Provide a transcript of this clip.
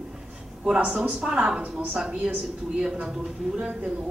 O coração disparava, tu não sabia se tu ia para a tortura de novo.